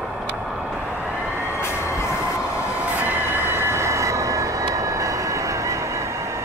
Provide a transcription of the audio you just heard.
(no speech)